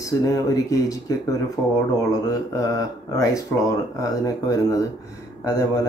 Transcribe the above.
ഒരു kgക്കൊക്കെ ഒരു $4 rice floor അതിനൊക്കെ വരുന്നത്. അതേപോലെ.